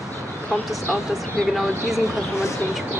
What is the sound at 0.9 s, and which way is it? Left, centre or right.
Speech, centre.